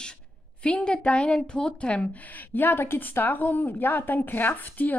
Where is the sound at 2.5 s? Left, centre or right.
Left.